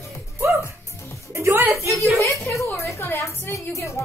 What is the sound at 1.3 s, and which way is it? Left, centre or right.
Music, right.